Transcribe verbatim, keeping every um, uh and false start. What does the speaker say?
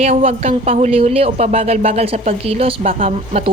Kaya huwag kang pahuli-huli o pabagal-bagal sa pagkilos, baka matu